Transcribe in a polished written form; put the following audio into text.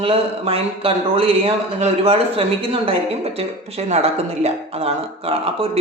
നിങ്ങൾ mind control ചെയ്യാൻ നിങ്ങൾ ഒരുപാട് ശ്രമിക്കുന്നുണ്ടായിരിക്കും, പക്ഷേ നടക്കുന്നില്ല. അതാണ്. അപ്പോൾ.